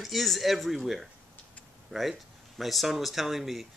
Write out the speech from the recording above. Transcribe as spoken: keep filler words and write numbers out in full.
Is everywhere, right? My son was telling me.